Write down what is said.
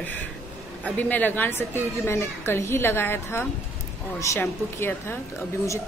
अभी मैं लगा नहीं सकती क्योंकि मैंने कल ही लगाया था और शैम्पू किया था, तो अभी मुझे।